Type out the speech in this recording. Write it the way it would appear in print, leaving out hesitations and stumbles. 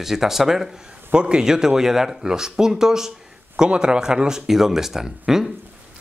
Necesitas saber, porque yo te voy a dar los puntos, cómo trabajarlos y dónde están.